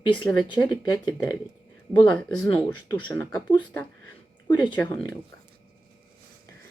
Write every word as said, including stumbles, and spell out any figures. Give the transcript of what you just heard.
Після вечері п'ять і дев'ять. Була знову ж тушена капуста, куряча гомілка.